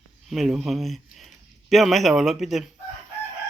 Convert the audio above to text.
ไม่รู้พ่อแม่เปรี้ยวไหมสับปะรดพี่เต็ม